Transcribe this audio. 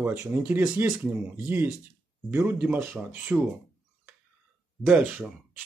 Интерес есть к нему? Есть. Берут Димаша. Все. Дальше.